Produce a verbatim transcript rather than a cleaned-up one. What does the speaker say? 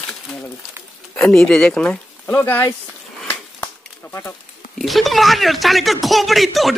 नी दे कना। Hello guys. टपाटप। मार साले का खोपड़ी तोड़।